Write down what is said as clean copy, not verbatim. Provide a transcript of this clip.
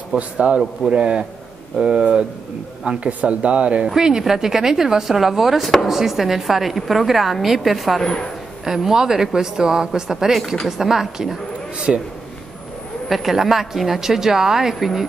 Spostare oppure anche saldare. Quindi praticamente il vostro lavoro consiste nel fare i programmi per far muovere questo apparecchio, questa macchina. Sì. Perché la macchina c'è già e quindi